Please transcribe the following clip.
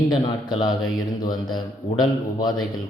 நீண்ட நாட்களாக இருந்து வந்த உடல் உபாதைகள்.